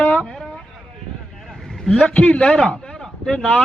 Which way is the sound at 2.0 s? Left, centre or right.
Left.